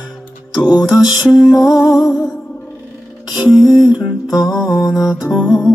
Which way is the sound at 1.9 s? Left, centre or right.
Left.